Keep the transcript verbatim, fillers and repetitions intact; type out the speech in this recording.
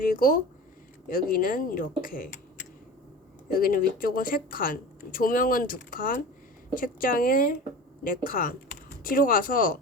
그리고 여기는 이렇게, 여기는 위쪽은 세 칸, 조명은 두 칸, 책장에 네 칸. 뒤로 가서.